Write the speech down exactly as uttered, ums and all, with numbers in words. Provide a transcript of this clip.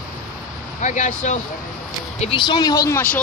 Alright guys, so if you saw me holding my shoulder,